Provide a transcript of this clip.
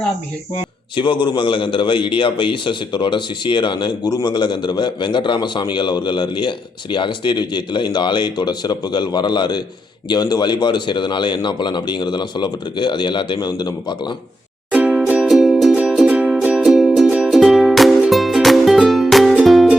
சிவகுருமங்கள கந்தர்வ இடியாப்ப ஈச சித்தரோட சிஷியரான குருமங்கள கந்தர்வ வெங்கட்ராம சாமிகள் அவர்கள் அருளிய ஸ்ரீ அகஸ்தியர் விஜயத்தில் இந்த ஆலயத்தோட சிறப்புகள், வரலாறு, இங்கே வந்து வழிபாடு செய்கிறதுனால என்ன பலன் அப்படிங்கிறதெல்லாம் சொல்லப்பட்டிருக்கு. அது எல்லாத்தையுமே வந்து நம்ம பார்க்கலாம்.